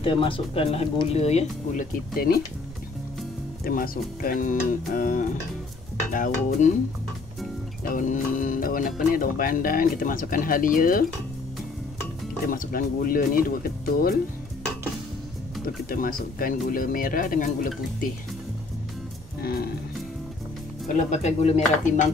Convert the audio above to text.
Kita masukkanlah gula ya, gula kita ni. Kita masukkan daun apa ni, daun pandan. Kita masukkan halia. Kita masukkan gula ni 2 ketul. Tu kita masukkan gula merah dengan gula putih. Kalau pakai gula merah timbang.